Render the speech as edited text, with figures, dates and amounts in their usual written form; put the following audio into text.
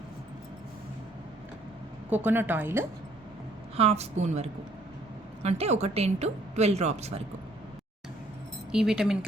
Coconut oil half spoon వరకు, అంటే ఒక 10 to 12 drops వరకు. ఈ విటమిన్.